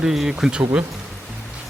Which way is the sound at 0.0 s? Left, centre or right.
Centre.